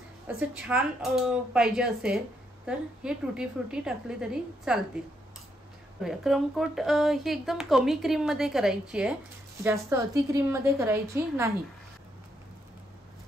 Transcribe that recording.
असं छान पाहिजे असेल तर हे टुटी फ्रुटी टाकले तरी चालतील. क्रमकोट ही एकदम कमी क्रीममध्ये करायची आहे, जास्त अति क्रीममध्ये करायची नाही.